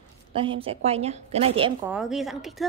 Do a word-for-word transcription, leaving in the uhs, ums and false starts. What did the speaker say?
Đây em sẽ quay nhá. Cái này thì em có ghi sẵn kích thước.